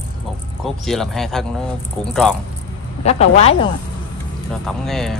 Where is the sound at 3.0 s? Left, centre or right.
Centre.